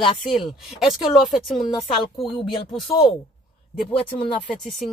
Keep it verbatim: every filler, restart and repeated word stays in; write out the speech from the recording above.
Anbrase l? Èske lò w fè timoun nan sa l kouri oubyen l pouse w? Depi w wè timoun nan fè ti siy.